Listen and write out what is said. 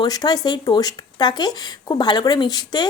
Toast হয়, সেই টোস্টটাকে খুব ভালো করে মিক্সিতে।